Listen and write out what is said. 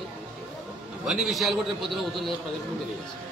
ఇవన్నీ విషయాలు కూడా రేపు పొద్దున హుజూర్నగర్ ప్రజలకు తెలియజేస్తాం.